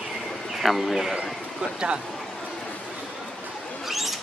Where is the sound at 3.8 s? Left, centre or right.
Centre.